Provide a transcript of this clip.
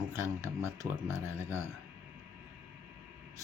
ครั้งครับมาตรวจมาอะไรแล้วก็